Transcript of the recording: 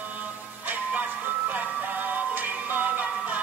E cu 'a scuppetta vulimmo cantà.